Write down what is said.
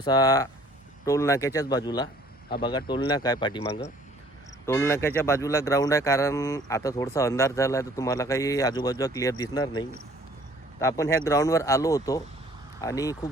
असा टोल नाक्याच्याच बाजूला, हा बघा टोल नाका आहे पाठीमागं. टोल नाक्याच्या बाजूला ग्राउंड आहे, कारण आता थोडासा अंधार झाला आहे तर तुम्हाला काही आजूबाजूला क्लिअर दिसणार नाही. तर आपण ह्या ग्राउंडवर आलो होतो आणि खूप.